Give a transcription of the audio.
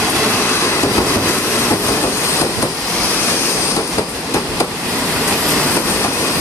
(no speech)